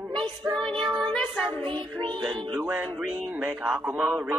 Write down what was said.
Mix blue and yellow and they're suddenly green. Then blue and green make aquamarine.